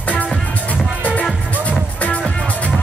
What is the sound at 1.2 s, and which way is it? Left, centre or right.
Music, left.